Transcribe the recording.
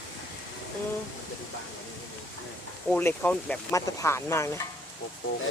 อืม โอ้เหล็กเขาแบบมาตรฐานมากนะ โปโป